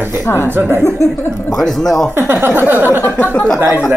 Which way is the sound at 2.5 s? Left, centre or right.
Right.